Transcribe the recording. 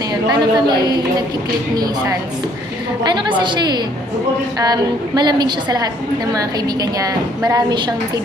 Paano kami nagkiklik ni Sans? Ano kasi siya eh, malambing siya sa lahat ng mga kaibigan niya. Marami siyang kaibigan.